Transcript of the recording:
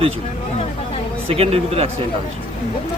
ছিল, সেকেন্ডের ভিতরে অ্যাক্সিডেন্ট হয়েছে।